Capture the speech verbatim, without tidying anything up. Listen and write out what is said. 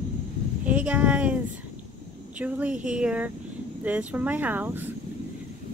Hey guys, Julie here. This is from my house.